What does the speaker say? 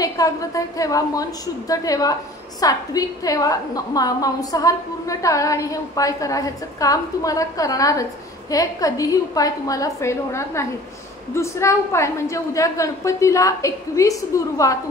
एकाग्रता ठेवा, मन शुद्ध ठेवा, सात्विक ठेवा, मांसाहार पूर्ण टाळा आणि हे उपाय करा. ह्याचं काम तुम्हाला करणारच, हे कधीही उपाय तुम्हाला फेल होणार नाही. दुसरा उपाय म्हणजे उद्या गणपतीला 21 दुर्वा.